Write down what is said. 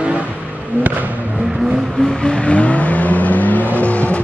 (no speech)